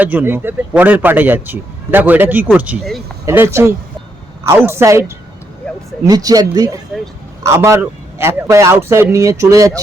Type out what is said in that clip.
জন্য পরের পার্টে যাচ্ছি। দেখো এটা কি করছি, এটা হচ্ছে আউটসাইড নিচ্ছি একদিক, আবার এক পায়ে আউটসাইড নিয়ে চলে যাচ্ছি।